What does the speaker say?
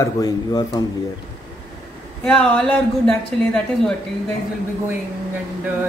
Are going. You are from here. Yeah, all are good actually. That is what you guys will be going and.